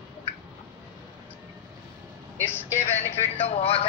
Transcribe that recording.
इसके बेनिफिट तो बहुत।